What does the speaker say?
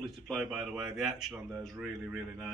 To play, by the way. The action on there is really, really nice.